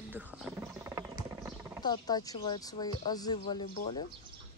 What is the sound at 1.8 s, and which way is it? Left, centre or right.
Speech, centre.